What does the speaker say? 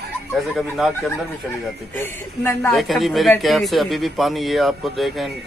ऐसे कभी नाक के अंदर भी चली जाती। फिर देखें जी, मेरी कैप से अभी भी पानी, ये आपको देखें।